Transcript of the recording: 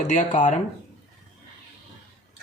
కొద్దిగా కారం.